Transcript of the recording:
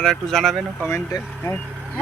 একটু জানাবেন কমেন্টে। হ্যাঁ।